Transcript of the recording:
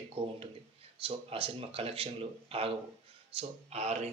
ఎక్కువ ఉంటుంది. సో ఆ సినిమా కలెక్షన్లు ఆగవు. సో ఆ.